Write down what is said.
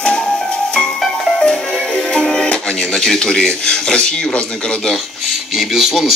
На территории России в разных городах. И, безусловно,